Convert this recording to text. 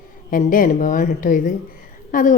എന്റെ അനുഭവമാണ് കേട്ടോ ഇത്.